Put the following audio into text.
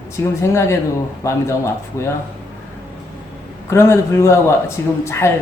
지금 생각해도 마음이 너무 아프고요. 그럼에도 불구하고 지금 잘